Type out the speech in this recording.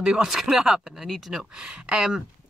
Me what's going to happen. I need to know.